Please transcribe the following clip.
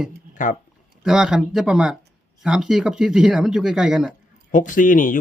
ครับ แต่ว่าคันจะประมาท 34 กับ 44 น่ะ มันอยู่ใกล้ๆ กันน่ะ 64 นี่อยู่